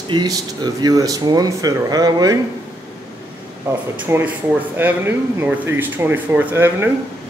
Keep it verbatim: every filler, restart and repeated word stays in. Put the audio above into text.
East of U S one Federal Highway, off of twenty-fourth Avenue, Northeast twenty-fourth Avenue.